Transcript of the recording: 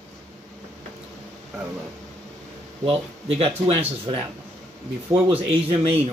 I don't know. Well, they got two answers for that one. Before it was Asia Minor.